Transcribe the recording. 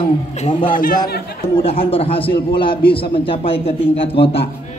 Lomba azan mudah-mudahan berhasil pula bisa mencapai ke tingkat kota.